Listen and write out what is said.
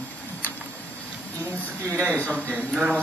インスピレーションっていろいろ。